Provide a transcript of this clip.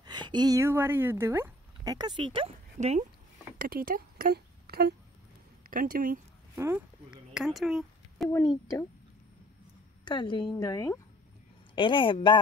You, what are you doing? Cosito, ven, gatito, come, come, come to me. Come to me. Qué bonito. Qué lindo, ¿eh? Él es.